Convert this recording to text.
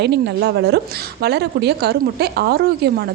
Lining நல்லா வளரும். வளரக்கூடிய கருமுட்டை ஆரோக்கியமானது.